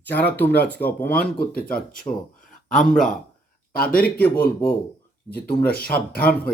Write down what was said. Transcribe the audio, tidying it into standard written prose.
যারা তোমরা আজকে অপমান করতে চাচ্ছ, আমরা তাদেরকে বলবো যে তোমরা সাবধান হয়ে।